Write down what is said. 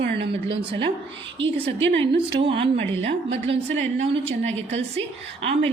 ಮಾಡೋಣ ಮೊದಲೊಂದು ಸಲ. ಈಗ ಸದ್ಯ ನಾನು ಇನ್ನೂ ಸ್ಟವ್ ಆನ್ ಮಾಡಿಲ್ಲ. ಮೊದಲೊಂದು ಸಲ ಎಲ್ಲವನ್ನೂ ಚೆನ್ನಾಗಿ ಕಲಸಿ ಆಮೇಲೆ.